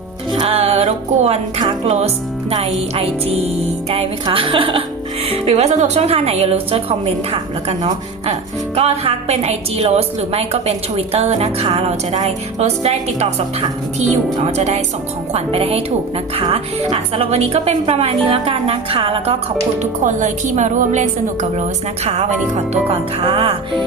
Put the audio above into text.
รบกวนทักโรสใน IG ได้ไหมคะ หรือว่าสะดวกช่องทางไหนเดี๋ยวโรสจะคอมเมนต์ถามแล้วกันเนาะก็ทักเป็น IG โรสหรือไม่ก็เป็น Twitter นะคะ เราจะได้โรสได้ติดต่อสอบถามที่อยู่เนาะจะได้ส่งของขวัญไปได้ให้ถูกนะคะอ่ะสำหรับวันนี้ก็เป็นประมาณนี้แล้วกันนะคะ แล้วก็ขอบคุณทุกคนเลยที่มาร่วมเล่นสนุกกับโรสนะคะ วันนี้ขอตัวก่อนค่ะ